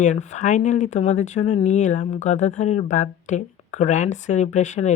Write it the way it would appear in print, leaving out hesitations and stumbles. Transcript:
Finally তোমাদের জন্য নিয়ে এলাম গদাধরের বার্থডে গ্র্যান্ড সেলিব্রেশনের।